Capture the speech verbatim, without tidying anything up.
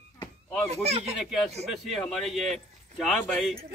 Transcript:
और गुड्डी जी ने क्या, सुबह से हमारे ये चार भाई।